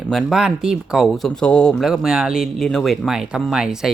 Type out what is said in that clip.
เหมือนบ้านที่เก่าโทรมๆแล้วก็มา renovate ใหม่ทำใหม่ใส่